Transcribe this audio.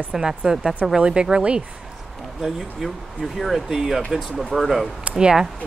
And that's a really big relief. Now you're here at the Vincent Liberto. Yeah.